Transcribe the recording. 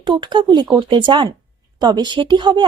টোটকাগুলি করতে যান, তবে সেটি হবে।